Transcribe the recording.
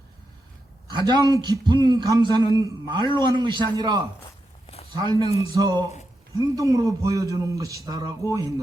가장 깊은 감사는 말로 하는 것이 아니라 살면서 행동으로 보여주는 것이다라고 했는데.